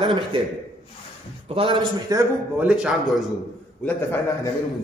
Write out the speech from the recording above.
أنا محتاجه. القطاع اللي أنا مش محتاجه ما ولدش عنده عزوم، وده اتفقنا هنعمله من.